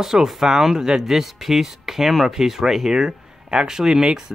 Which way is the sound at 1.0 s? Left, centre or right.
Centre.